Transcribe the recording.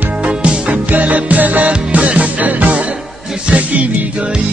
Kelep, kelep.